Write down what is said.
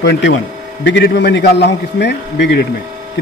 21। Big edit में मैं निकाल रहा हूँ, किसमें, बिग एडिट में।